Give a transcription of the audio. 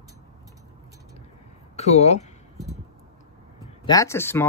Cool. That's a small